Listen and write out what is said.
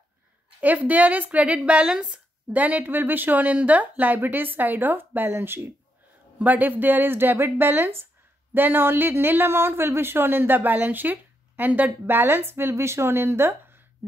If there is credit balance, then it will be shown in the liability side of balance sheet. But if there is debit balance, then only nil amount will be shown in the balance sheet and the balance will be shown in the